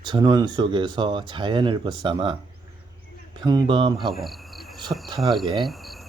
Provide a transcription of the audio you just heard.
전원 속에서 자연을 벗삼아 평범하고 소탈하게.